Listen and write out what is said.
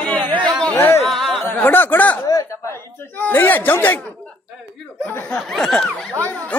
కొడు కొడు జంప్ చేయి.